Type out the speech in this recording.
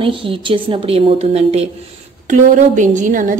Heat చేసినప్పుడు ఏమవుతుందంటే chlorobenzene అన్నది.